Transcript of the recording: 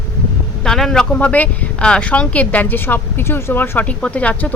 নানান রকমভাবে সংকেত দেন যে সব কিছু তোমার সঠিক পথে যাচ্ছ।